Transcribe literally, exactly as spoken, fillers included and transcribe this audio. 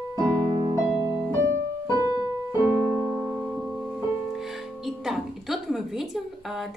Итак, и тут мы видим а,